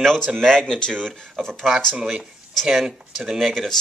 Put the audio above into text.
Denotes a magnitude of approximately 10 to the negative